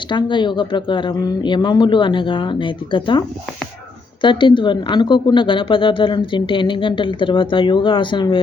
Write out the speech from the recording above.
అష్టాంగ యోగ ప్రకారం యమములు అనగా నైతికత. 13th one, అనుకోకుండా ఘన పదార్థాలను తింటే ఎన్ని గంటల తర్వాత యోగా ఆసనం?